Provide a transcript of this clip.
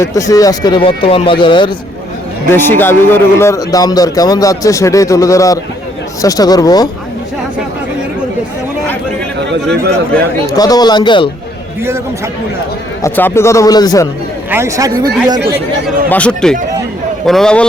দেখতেছি আজকের বর্তমান বাজারের দেশি গাভী গরুগুলোর দাম দর কেমন যাচ্ছে সেটাই তুলে ধরার চেষ্টা করব। কত বল আঙ্কেল? আচ্ছা, আপনি কত বলে দিচ্ছেন? 62। ওনারা বলে।